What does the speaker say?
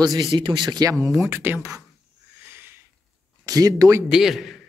Visitam isso aqui há muito tempo. Que doideira!